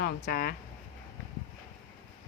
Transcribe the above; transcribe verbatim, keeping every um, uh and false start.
น้องจ๋า